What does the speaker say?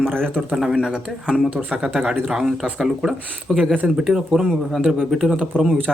ನಮ್ಮ ರಜತ್ ಅವ್ರ ತಂಡ ವಿನ್ ಆಗುತ್ತೆ. ಹನುಮಂತ್ ಅವ್ರು ಸಖತ್ತಾಗಿ ಆಡಿದ್ರು ಆ ಒಂದು ಟಾಸ್ಕಲ್ಲೂ ಕೂಡ. ಓಕೆ ಗೈಸ್, ಬಿಟ್ಟಿರೋ ಪ್ರೋಮೋ ಅಂದರೆ ಬಿಟ್ಟಿರೋಂಥ ಪ್ರೋಮೋ ವಿಚಾರ.